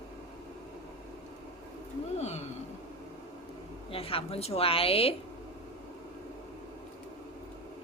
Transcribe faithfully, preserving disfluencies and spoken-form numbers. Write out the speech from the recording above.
อืม อยากถามคนสวย